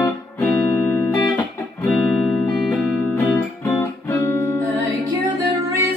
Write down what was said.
I give the reason.